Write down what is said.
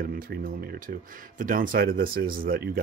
Get them in 3mm too. The downside of this is that you